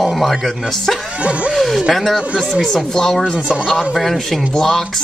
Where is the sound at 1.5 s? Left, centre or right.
Centre.